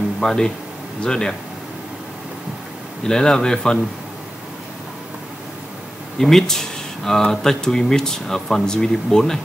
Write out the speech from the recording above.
3D rất là đẹp. Thì đấy là về phần image, text to image ở phần GPT-4 này.